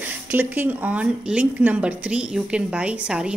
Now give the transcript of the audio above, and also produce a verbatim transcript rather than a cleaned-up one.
Clicking on link number three, you can buy saree.